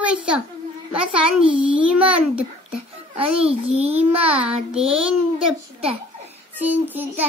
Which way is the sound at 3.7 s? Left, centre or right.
Right.